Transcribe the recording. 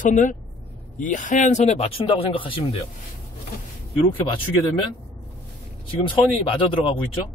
선을 이 하얀 선에 맞춘다고 생각하시면 돼요. 이렇게 맞추게 되면 지금 선이 맞아 들어가고 있죠?